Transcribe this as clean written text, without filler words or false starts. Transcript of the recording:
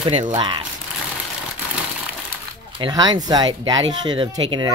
Open it last. In hindsight, Daddy should have taken it.